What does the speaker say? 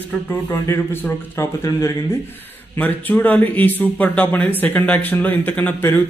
To 220 rupees వరకు top ఎత్తడం జరిగింది. మరి చూడాలి ఈ సూపర్ టాప్ అనేది సెకండ్ యాక్షన్ లో ఇంతకన్నా పెరుగు.